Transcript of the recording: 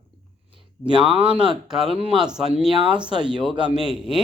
జ్ఞాన కర్మ సన్యాస యోగమే.